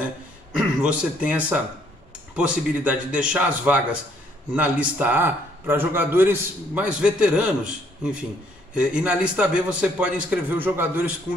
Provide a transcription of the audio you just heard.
Você tem essa possibilidade de deixar as vagas na lista A para jogadores mais veteranos, enfim. E na lista B você pode inscrever os jogadores com